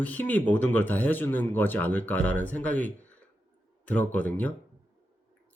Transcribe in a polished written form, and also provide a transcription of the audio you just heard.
힘이 모든 걸 다 해주는 거지 않을까라는 생각이 들었거든요.